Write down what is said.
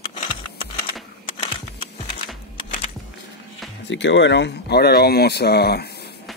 Así que bueno, ahora lo vamos a